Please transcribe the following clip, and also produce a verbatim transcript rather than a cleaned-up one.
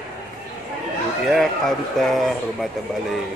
Ini dia kaunter rumah terbalik.